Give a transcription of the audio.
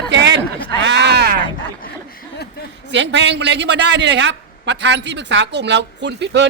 เจน เสียงเพลงบรรเลงขึ้นมาได้นี่นะครับ ประธานที่ปรึกษากลุ่มเราคุณพิเพลิน